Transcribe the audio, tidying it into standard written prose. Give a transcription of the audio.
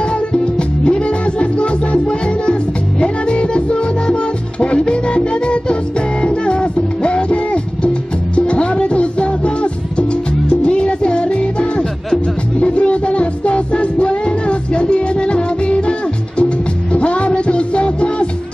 Y verás las cosas buenas, que la vida es un amor, olvídate de tus penas. Oye, abre tus ojos, mira hacia arriba, disfruta las cosas buenas que tiene la vida. Abre tus ojos.